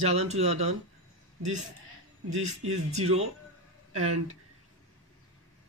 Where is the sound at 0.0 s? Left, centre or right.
Centre.